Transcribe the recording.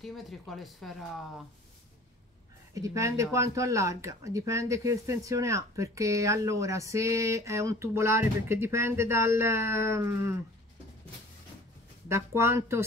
Centimetri, quale sfera? E dipende quanto allarga, dipende che estensione ha, perché allora se è un tubolare, perché dipende da quanto.